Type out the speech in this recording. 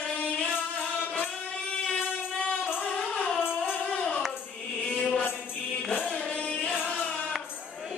जीवन की घड़ियां।